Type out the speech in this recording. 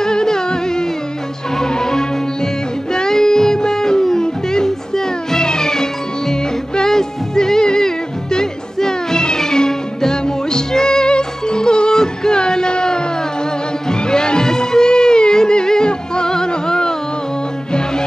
نعيش. ليه دايما تنسى، ليه بس بتقسى، ده مش اسمه كلام يا نسيني حرام، ده.